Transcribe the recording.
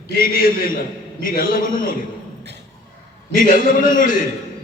TV ಇರಲಿಲ್ಲ. ನೀವೆಲ್ಲವನ್ನೂ ನೋಡಿದಿರಿ, ನೀವೆಲ್ಲವನ್ನೂ ನೋಡಿದಿರಿ.